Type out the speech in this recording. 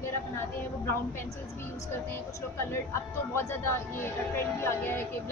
वगैरह बनाते हैं वो ब्राउन पेंसिल्स भी यूज़ करते हैं, कुछ लोग कलर, अब तो बहुत ज़्यादा ये ट्रेंड भी आ गया है कि।